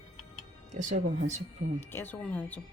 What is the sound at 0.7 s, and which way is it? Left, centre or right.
Speech, right.